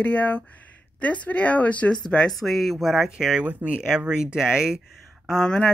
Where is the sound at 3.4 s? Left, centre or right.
Right.